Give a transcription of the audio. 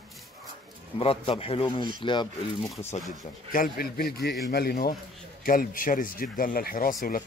مرتب حلو، من الكلاب المخلصة جدا. كلب البلجي المالينو كلب شرس جدا للحراسة.